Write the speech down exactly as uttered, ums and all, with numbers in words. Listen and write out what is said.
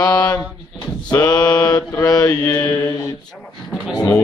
Ani să trăiți!